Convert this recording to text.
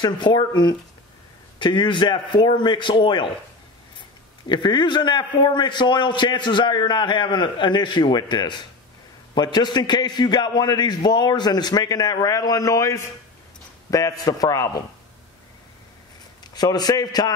It's important to use that Formix oil. If you're using that Formix oil, chances are you're not having an issue with this. But just in case you got one of these blowers and it's making that rattling noise, that's the problem. So to save time,